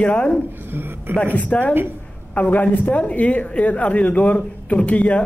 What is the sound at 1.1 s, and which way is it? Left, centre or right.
Speech, left.